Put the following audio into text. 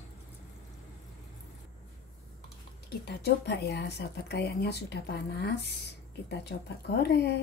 Kita coba ya sahabat, kayaknya sudah panas. Kita coba goreng.